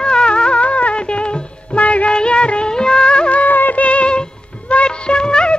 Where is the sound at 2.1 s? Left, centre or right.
Left.